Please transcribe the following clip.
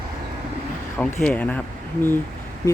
ของแท้นะครับ มี